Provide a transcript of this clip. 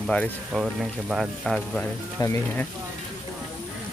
बारिश होने के बाद आज बारिश थमी है।